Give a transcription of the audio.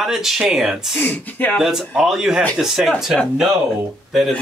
A chance. Yeah. That's all you have to say to know that it